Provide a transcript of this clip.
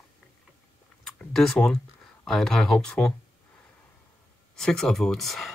This one I had high hopes for. 6 upvotes.